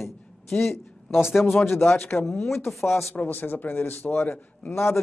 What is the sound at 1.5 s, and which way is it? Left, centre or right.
Speech, left.